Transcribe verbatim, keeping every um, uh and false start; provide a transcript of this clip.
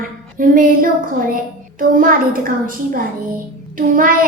မေမေလို့ခေါ်တဲ့သိုးမလေးတစ်ကောင်ရှိပါတယ်။သူမရဲ့